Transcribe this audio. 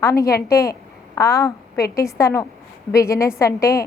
అని అంటే, పెట్టిస్తాను, బిజినెస్ అంటే.